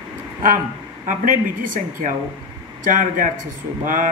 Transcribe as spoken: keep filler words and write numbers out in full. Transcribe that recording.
આમ આપણે બીજી સંખ્યાઓ ચાર હજાર છસો બાર.